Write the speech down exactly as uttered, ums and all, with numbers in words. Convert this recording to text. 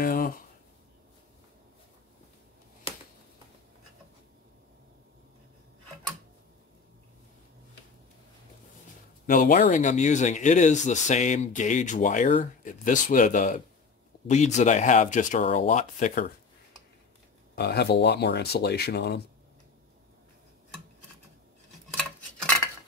Now. Now the wiring I'm using, it is the same gauge wire. This, uh, the leads that I have just are a lot thicker, uh, have a lot more insulation on them.